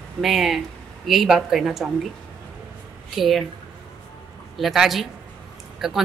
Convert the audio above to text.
मैं यही बात कहना चाहूँगी कि लता जी का।